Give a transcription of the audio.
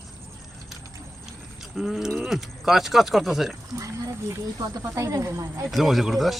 কাজ কাজ করতেছে। এই পদ্ম পাতাই দেবো। যেমন হয়েছে গুরুদাস।